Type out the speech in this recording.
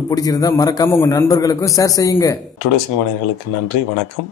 பிடிச்சிருந்தா மறக்காம உங்க நண்பர்களுக்கும் ஷேர் செய்யுங்க. டுடே சினிமா நேயர்களுக்கு நன்றி, வணக்கம்.